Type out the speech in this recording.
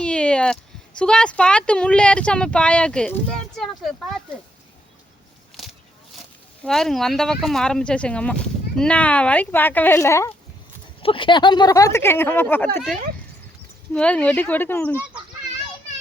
சுகாஸ் பார்த்து முள்ளு ஏறிச்சாம பாயாக்கு. எனக்கு பார்த்து. பாருங்க, வந்த பக்கம் ஆரம்பிச்சாச்சு எங்கள் அம்மா. இன்ன வரைக்கும் பார்க்கவே இல்லை. இப்போ கிளம்புற வாரத்துக்கு எங்கள் அம்மா பார்த்துட்டு பாருங்க, வெடுக்கு வெடுக்குன்னு விடுங்க.